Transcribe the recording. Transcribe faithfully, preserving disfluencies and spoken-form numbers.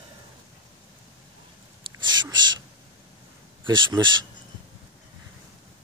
Кыш-мыш. Кыш-мыш.